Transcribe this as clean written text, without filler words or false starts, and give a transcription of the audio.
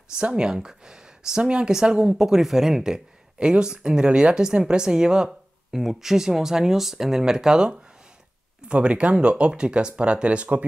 Samyang. Samyang es algo un poco diferente. Ellos, en realidad, esta empresa lleva muchísimos años en el mercado fabricando ópticas para telescopios.